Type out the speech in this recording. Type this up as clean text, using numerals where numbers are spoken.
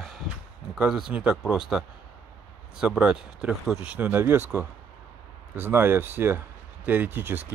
Оказывается, не так просто собрать трехточечную навеску, зная все теоретические.